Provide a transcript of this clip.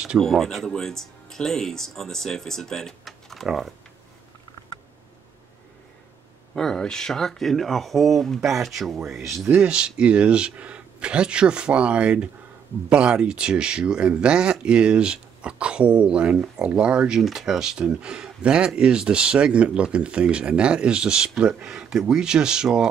Or in Too much. other words, clays on the surface of Bennu. All right. All right, shocked in a whole batch of ways. This is petrified body tissue, and that is a colon, a large intestine. That is the segment looking things, and that is the split that we just saw.